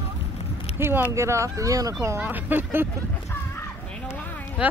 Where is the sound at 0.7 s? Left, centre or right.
Right.